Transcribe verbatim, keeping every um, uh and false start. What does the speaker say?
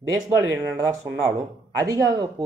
Baseball வீரர் தான் சொன்னாலும் அதிகாரப்பூர்வ.